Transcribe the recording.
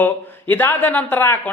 ಇದಾದ ನಂತರ.